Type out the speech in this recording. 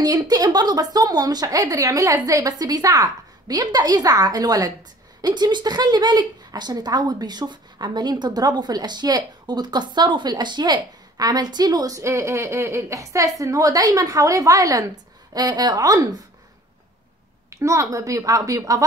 ينتقم برضه، بس امه مش قادر يعملها إزاي، بس بيزعق، بيبدأ يزعق الولد. انت مش تخلي بالك، عشان اتعود بيشوف عمالين تضربوا في الأشياء وبتكسروا في الأشياء، عملتي له الإحساس ان هو دايما حواليه violent، عنف، نوع بيبقى.